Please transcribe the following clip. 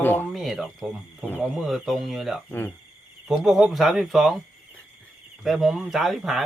บ่มีดอกผมเอามือตรงอยู่แล้ว ผมบ่ครบ32แต่ผม35